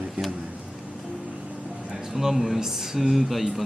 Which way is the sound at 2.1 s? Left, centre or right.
Centre.